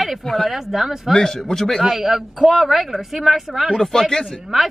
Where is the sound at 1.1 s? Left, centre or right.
Centre.